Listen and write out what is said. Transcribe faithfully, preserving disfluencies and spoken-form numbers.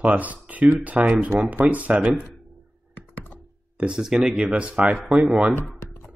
plus two times one point seven. This is gonna give us five point one.